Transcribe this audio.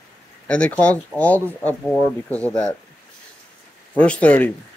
And they caused all this uproar because of that. Verse 30.